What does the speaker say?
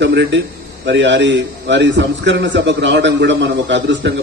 రెడ్డి మరి వారి సంస్కరణ సభకు రావడం కూడా మనం ఒక అదృష్టంగా.